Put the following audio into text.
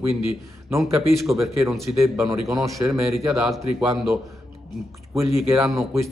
Quindi non capisco perché non si debbano riconoscere meriti ad altri quando quelli che hanno